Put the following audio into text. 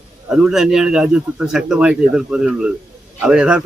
അതുകൊണ്ട് തന്നെയാണ് രാജ്യത്ത് ഇത്ര ശക്തമായിട്ട് എതിർപ്പതിനുള്ളത്. അവർ യഥാർത്ഥ.